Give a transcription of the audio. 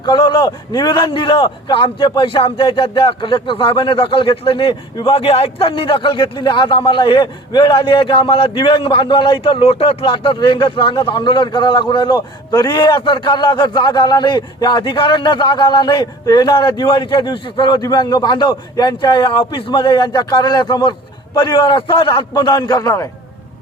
कळवलं, निवेदन दिलं की आमचे पैसे आमच्या याच्यात द्या. कलेक्टर साहेबांनी दखल घेतली नाही, विभागीय आयुक्तांनी दखल घेतली नाही. आज आम्हाला हे वेळ आली आहे की आम्हाला दिव्यांग बांधवाला इथं लोटत लाटत रेंगत रांगत आंदोलन करायला लागून राहिलो. तरीही या सरकारला अगर जाग आला नाही, या अधिकाऱ्यांना जाग आला नाही, तर येणाऱ्या दिवाळीच्या दिवशी सर्व दिव्यांग बांधव यांच्या या ऑफिसमध्ये, यांच्या कार्यालयासमोर परिवारासह आत्मदान करणार आहे.